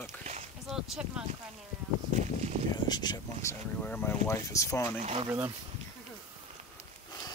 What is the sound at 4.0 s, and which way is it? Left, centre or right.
Speech, left.